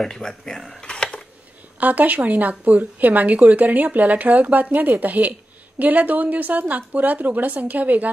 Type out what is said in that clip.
मराठी बातम्या. आकाशवाणी नागपूर, हेमांगी कुलकर्णी आपल्याला ठळक बातम्या देत आहे. गेल्या 2 दिवसात नागपुरात रुग्णसंख्या वेगानं.